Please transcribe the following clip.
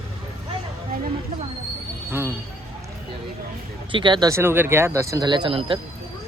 ठीक आहे, दर्शन वगैरे घ्या. दर्शन झाल्याच्या नंतर.